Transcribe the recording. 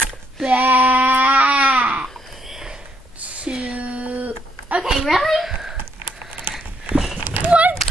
Back to. Okay, really? What?